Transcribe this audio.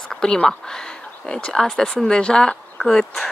Prima. Deci astea sunt deja cât?